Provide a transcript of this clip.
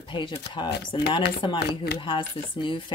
Page of Cups, and that is somebody who has this new